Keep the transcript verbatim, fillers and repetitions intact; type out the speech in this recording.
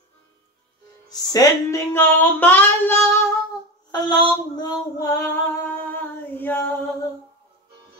Sending all my love along the wire.